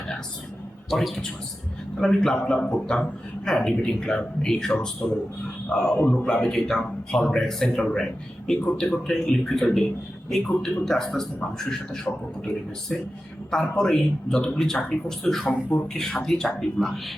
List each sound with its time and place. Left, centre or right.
0.9 s a man's voice: centre
15.4 s speech: left
16.0 s speech: centre